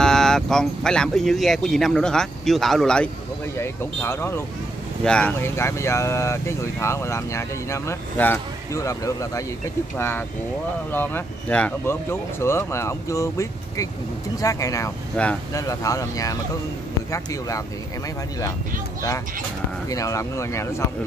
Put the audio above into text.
Còn phải làm y như ghe của dì Năm nữa hả? Kêu thợ luôn lại. Cũng như vậy, cũng thợ đó luôn. Dạ. Nhưng mà hiện tại bây giờ cái người thợ mà làm nhà cho dì Năm á, Dạ. chưa làm được là tại vì cái chiếc phà của Lon á. Dạ. Hôm bữa ông chú ông sửa mà ông chưa biết cái chính xác ngày nào. Dạ. Nên là thợ làm nhà mà có người khác kêu làm thì em ấy phải đi làm thì người ta. Khi nào làm cái ngôi nhà đó xong.